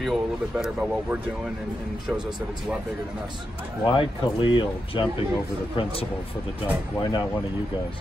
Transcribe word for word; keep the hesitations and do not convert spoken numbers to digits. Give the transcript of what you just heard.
Feel a little bit better about what we're doing and, and shows us that it's a lot bigger than us. Why Khalil jumping over the principal for the dunk? Why not one of you guys?